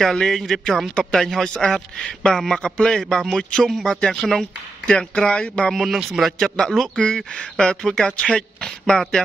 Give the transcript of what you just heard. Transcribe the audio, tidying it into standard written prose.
ការលេងរៀបចំតុបតែងឲ្យស្អាត បាទ មកកាផ្លេ បាទ មួយជុំ បាទ ទាំងក្នុងទាំងក្រៅ បាទ មុននឹងសម្រេចចិត្តដាក់លក់ គឺធ្វើការឆែក បាទ ទាំង